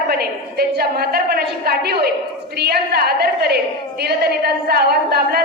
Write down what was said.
बनेल, त्यांच्या म्हातारपणाची काठी होईल, स्त्रियांचा आदर करेल, दीनदलितांचा आवाज दाबला.